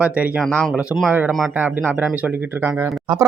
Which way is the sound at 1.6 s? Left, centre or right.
Right.